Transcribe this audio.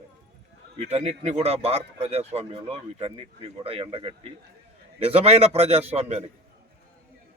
వీటన్నిటిని కూడా భారత ప్రజాస్వామ్యంలో వీటన్నిటిని కూడా ఎండగట్టి నిజమైన ప్రజాస్వామ్యానికి.